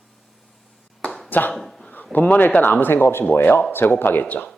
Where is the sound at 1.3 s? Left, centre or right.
Left.